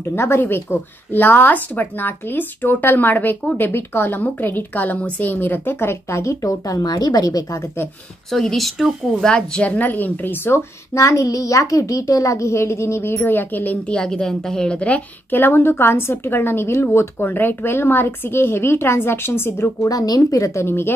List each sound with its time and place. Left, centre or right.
0.1 s a woman's voice: left
8.3 s speech: centre
9.3 s speech: centre
11.0 s a child's voice: left
13.2 s speech: left
13.9 s a woman's voice: centre
15.3 s a woman's voice: left
19.9 s a child's voice: left
20.6 s a woman's voice: left